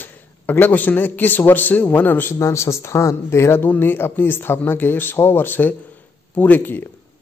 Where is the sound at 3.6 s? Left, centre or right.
Left.